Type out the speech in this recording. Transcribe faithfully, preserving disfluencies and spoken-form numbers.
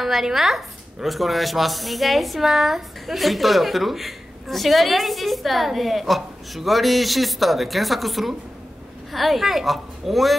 頑張ります。よろしくお願いします。お願いします。ツイッターやってる？シュガリーシスターで。あ、シュガリーシスターで検索する？はい。はい。あ、応援。